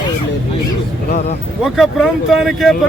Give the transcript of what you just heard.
ఒక ప్రాంతానికే.